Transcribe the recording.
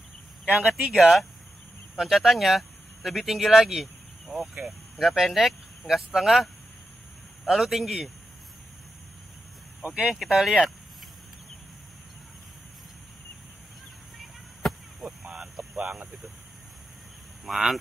Yang ketiga, loncatannya lebih tinggi lagi. Oke. Nggak pendek, nggak setengah, lalu tinggi. Oke, kita lihat. Wah, mantep banget itu. Mantap.